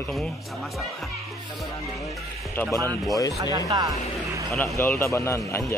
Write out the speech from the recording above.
Kamu? Sama-sama. Tabanan Boys. Tabanan Boys nih. Agatha. Anak gaul Tabanan, anjay.